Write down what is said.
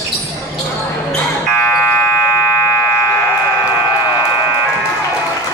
(no speech)